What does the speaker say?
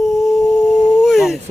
กล้อง